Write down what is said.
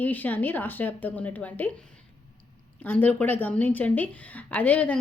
ఈ విషయాన్ని రాష్ట్ర వ్యాప్తంగా ఉన్నటువంటి అందరూ కూడా గమనించండి. అదేవిధంగా.